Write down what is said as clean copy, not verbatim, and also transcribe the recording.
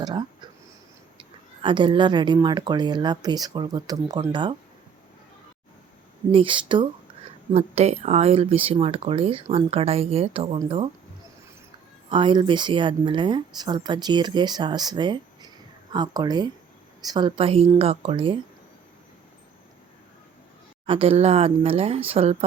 ಥರ ಅದೆಲ್ಲ ರೆಡಿ ಮಾಡ್ಕೊಳ್ಳಿ, ಎಲ್ಲ ಪೀಸ್ಗಳಿಗೂ ತುಂಬಿಕೊಂಡು. ನೆಕ್ಸ್ಟು ಮತ್ತೆ ಆಯಿಲ್ ಬಿಸಿ ಮಾಡ್ಕೊಳ್ಳಿ. ಒಂದು ಕಡಾಯಿಗೆ ತೊಗೊಂಡು ಆಯಿಲ್ ಬಿಸಿ ಆದಮೇಲೆ ಸ್ವಲ್ಪ ಜೀರಿಗೆ, ಸಾಸಿವೆ ಹಾಕ್ಕೊಳ್ಳಿ, ಸ್ವಲ್ಪ ಹಿಂಗೆ ಹಾಕ್ಕೊಳ್ಳಿ. ಅದೆಲ್ಲ ಆದಮೇಲೆ ಸ್ವಲ್ಪ.